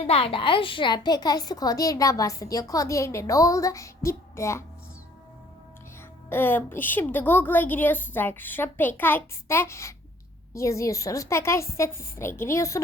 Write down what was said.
Nerede arkadaşlar? PKXD kod yerinden bahsediyor. Kod yerine ne oldu? Gitti. Şimdi Google'a giriyorsunuz arkadaşlar. PKX'de yazıyorsunuz. PKX sitesine giriyorsunuz.